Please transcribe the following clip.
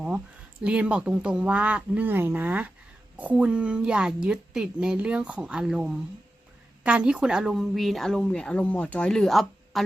เรียนบอกตรงๆว่าเหนื่อยนะ คุณอย่ายึดติดในเรื่องของอารมณ์ การที่คุณอารมณ์วีนอารมณ์เหวี่ยงอารมณ์หมอจอยหรืออา